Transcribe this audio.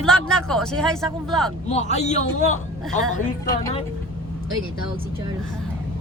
Vlog na ko. Say hi sa akong vlog. Maayaw mo. Ang ika na. Uy, nitawag si Charles.